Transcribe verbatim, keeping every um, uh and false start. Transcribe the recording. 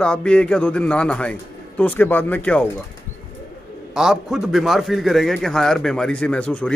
आप भी एक या दो दिन ना नहाएं तो उसके बाद में क्या होगा? आप खुद बीमार फील करेंगे कि हाँ यार बीमारी से महसूस हो रही है।